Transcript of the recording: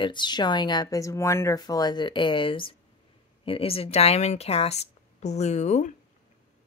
It's showing up as wonderful as it is. It is a diamond cast blue.